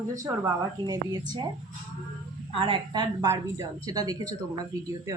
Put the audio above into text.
ওর বাবা কিনে দিয়েছে। আর একটা বারবি ডল, সেটা দেখেছো তোমরা ভিডিওতে।